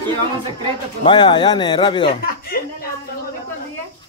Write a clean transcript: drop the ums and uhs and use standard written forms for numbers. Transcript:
Vaya, Yane, rápido.